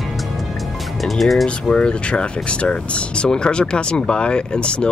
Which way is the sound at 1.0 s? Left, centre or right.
Centre.